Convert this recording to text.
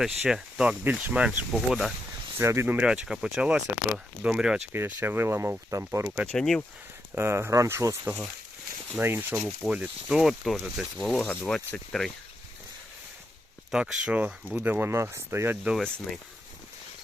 Ще так, більш-менш погода. Після обіду мрячка почалася, то до мрячки я ще виламав там пару качанів гран шостого на іншому полі, то теж десь волога 23. Так що буде вона стоять до весни.